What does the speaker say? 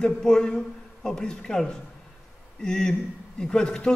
Apoio ao Príncipe Carlos. E enquanto que todos